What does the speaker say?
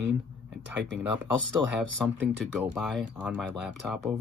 And typing it up. I'll still have something to go by on my laptop over.